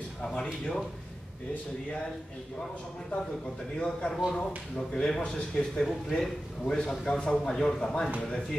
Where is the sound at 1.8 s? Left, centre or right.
Centre.